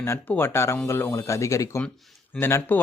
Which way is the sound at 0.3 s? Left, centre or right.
Left.